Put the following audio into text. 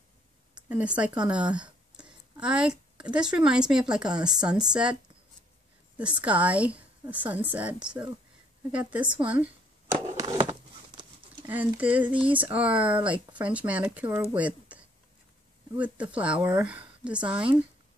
And it's like on a, this reminds me of like on a sunset, the sky, a sunset. So I got this one. And these are like French manicure with the flower design.